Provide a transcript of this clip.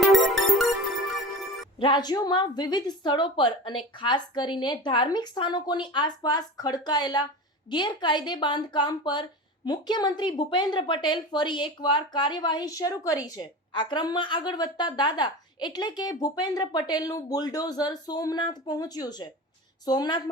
રાજ્યોમાં વિવિધ સ્થળો પર અને ખાસ કરીને ધાર્મિક સ્થાનકોની આસપાસ ખડકાયેલા ગેરકાયદે બાંધકામ પર મુખ્યમંત્રી ભૂપેન્દ્ર પટેલ ફરી એકવાર કાર્યવાહી શરૂ કરી છે. આ ક્રમમાં આગળ વધતા દાદા એટલે કે ભૂપેન્દ્ર પટેલનું બુલડોઝર સોમનાથ પહોંચ્યું છે. સોમનાથ.